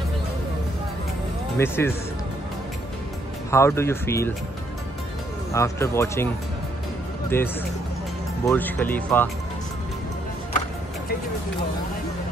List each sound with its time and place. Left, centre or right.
1.6 s speech: centre
3.4 s speech: centre
5.5 s speech: centre
7.3 s speech: centre